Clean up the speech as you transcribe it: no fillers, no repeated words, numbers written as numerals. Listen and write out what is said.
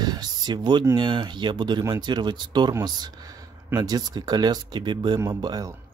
Сегодня я буду ремонтировать тормоз на детской коляске Bebé Mobile.